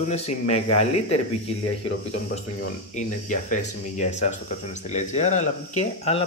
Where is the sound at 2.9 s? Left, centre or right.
Left.